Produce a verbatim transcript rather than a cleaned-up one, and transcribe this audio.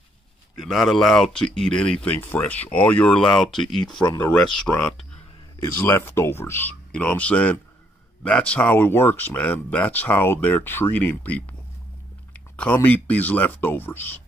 You're not allowed to eat anything fresh. All you're allowed to eat from the restaurant is leftovers. You know what I'm saying? That's how it works, man. That's how they're treating people. Come eat these leftovers.